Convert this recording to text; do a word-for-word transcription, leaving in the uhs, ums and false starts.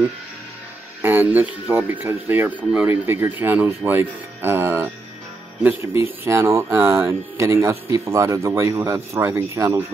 And this is all because they are promoting bigger channels like uh, Mister Beast's channel uh, and getting us people out of the way who have thriving channels.